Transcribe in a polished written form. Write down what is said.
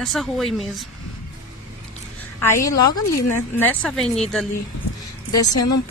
Nessa rua aí mesmo. Aí logo ali, né, nessa avenida ali, descendo um